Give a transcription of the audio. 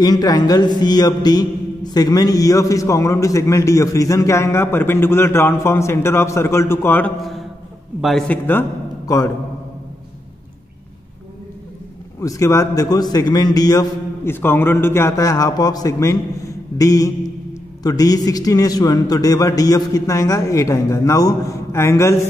In triangle CFD segment EF is congruent to segment DF. Reason क्या आएगा? Perpendicular drawn from centre of circle to chord bisect the chord. उसके बाद देखो segment DF is congruent to क्या आता है? Half of segment D, तो D 16 है स्टूडेंट, तो D बार DF कितना आएगा? 8 आएगा। Now angle.